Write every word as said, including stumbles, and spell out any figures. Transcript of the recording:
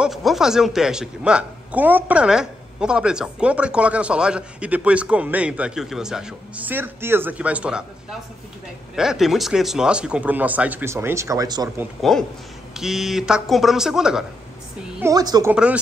Vamos fazer um teste aqui. Mano, compra, né? Vamos falar pra eles assim, ó, compra e coloca na sua loja e depois comenta aqui o que você achou. Certeza que vai estourar. Dá o seu feedback pra É, tem muitos clientes nossos que comprou no nosso site, principalmente, kawaii tesouro ponto com, que tá comprando no segundo agora. Sim. Muitos estão comprando.